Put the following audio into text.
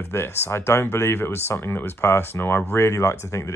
This. I don't believe it was something that was personal. I really like to think that